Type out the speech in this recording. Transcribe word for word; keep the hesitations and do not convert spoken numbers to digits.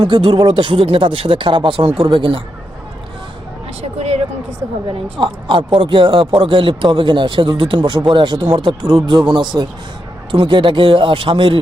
কি দুর্বলতার সুযোগ নিয়ে তাদের সাথে খারাপ আচরণ করবে কিনা? আশা করি এরকম কিছু হবে না ইনশাআল্লাহ। আর পরকীয়া পরকীয়ায় লিপ্ত হবে কিনা? সে দু তিন বছর পরে আসে, তোমার তো একটু রূপ যৌবন আছে, তুমি কি এটাকে আহ, স্বামীর?